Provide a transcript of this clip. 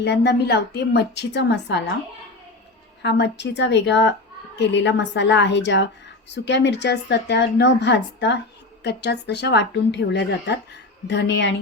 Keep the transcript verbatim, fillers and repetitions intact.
पहिल्यांदा मी लावते मच्छीचा मसाला. हा मच्छीचा वेगळा केलेला मसाला आहे. ज्या सुक्या मिरच्या असतात त्या न भाजता कच्च्याच तशा वाटून ठेवल्या जातात, धने आणि.